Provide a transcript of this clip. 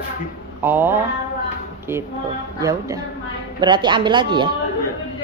Oh, gitu. Ya udah. Berarti ambil lagi ya? Iya.